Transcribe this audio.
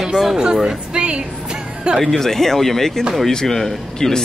Bro, or Are you going to give us a hint on what you're making, or are you just going to keep it a